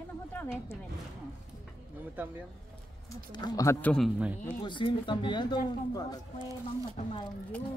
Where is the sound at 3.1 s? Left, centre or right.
Centre.